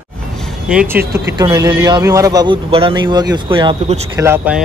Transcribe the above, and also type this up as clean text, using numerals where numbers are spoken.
एक चीज़ तो किट्टो ने ले लिया। अभी हमारा बाबू बड़ा नहीं हुआ कि उसको यहाँ पे कुछ खिला पाए।